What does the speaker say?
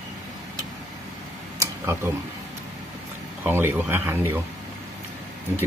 ข้าวต้ม ของเหลวอาหารเหลว จริ